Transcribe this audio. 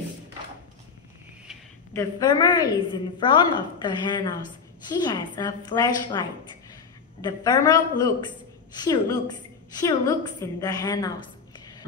The farmer is in front of the henhouse. He has a flashlight. The farmer looks, he looks, he looks in the henhouse.